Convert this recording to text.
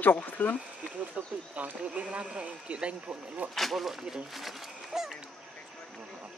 ចុះធឿន គេធ្វើទុកធ្វើបេឡានត្រូវគេដេញពួកអ្នកលក់ពួកលក់ទៀត។